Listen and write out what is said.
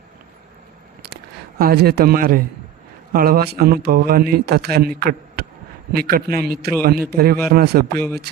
આજે તમારે હળવાશ અનુભવવાની તથા નિકટના મિત્રો અને પરિવારના સભ્યો વચ્ચે.